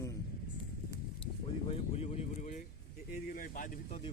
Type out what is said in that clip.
ওইদিক হয়ে ঘুরিয়ে ঘুরিয়ে ঘুরিয়ে ঘুরিয়ে এইদিকে নয়, বাইরের ভিতর দিয়ে।